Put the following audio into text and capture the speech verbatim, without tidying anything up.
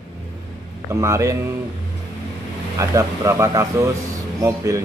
Kemarin ada beberapa kasus mobil.